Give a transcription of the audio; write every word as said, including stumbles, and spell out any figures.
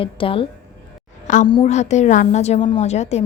ডাল। আম্মুর হাতের রান্না যেমন মজা, তেমনি।